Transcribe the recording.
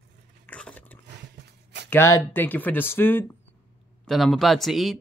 God, thank you for this food that I'm about to eat.